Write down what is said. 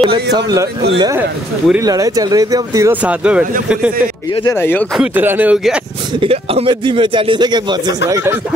सब ले पूरी लड़ाई चल रही थी, अब तीनों साथ में बैठे। यो जरा यो કૂતરાને એવું કે અમે ધીમે ચાલી છે કે બસીસ.